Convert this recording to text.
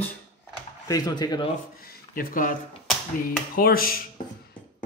Please don't take it off. You've got the Porsche.